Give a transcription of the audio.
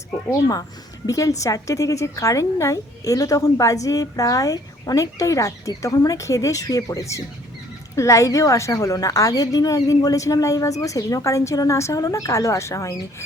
ও মা, বিকেল 4টে থেকে যে কারেন্ট নাই, এলো তখন বাজে প্রায় অনেকটাই রাত্রি, তখন মানে খেয়ে দিয়ে শুয়ে পড়েছি। লাইভেও আসা হলো না। আগের দিনও একদিন বলেছিলাম লাইভ আসবো, সেদিনও কারেন্ট ছিল না, আসা হলো না, কালও আসা হয়নি।